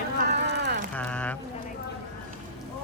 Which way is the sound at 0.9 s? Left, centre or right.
Centre.